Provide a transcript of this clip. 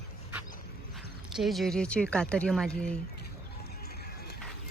જે જોઈ રહી છે, કાતરીઓ મારી રહી.